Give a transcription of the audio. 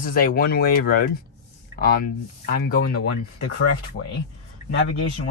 This is a one-way road. I'm going the correct way. Navigation.